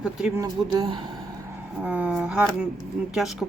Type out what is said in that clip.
Потрібно буде гарно, тяжко.